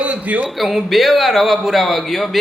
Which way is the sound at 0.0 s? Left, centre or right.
Right.